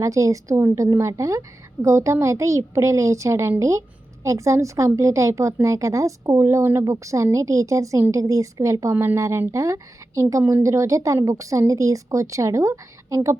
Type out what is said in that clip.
చేస్తూ ఉంటుందన్నమాట. గౌతమ్ అయితే ఇప్పుడే లేచాడండి. ఎగ్జామ్స్ కంప్లీట్ అయిపోతున్నాయి కదా, స్కూల్లో ఉన్న బుక్స్ అన్నీ టీచర్స్ ఇంటికి తీసుకువెళ్ళిపోమన్నారంట. ఇంకా ముందు రోజే తన బుక్స్ అన్నీ తీసుకొచ్చాడు. ఇంకా.